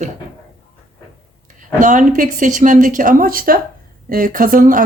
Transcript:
Narin ipek seçmemdeki amaç da kazanın.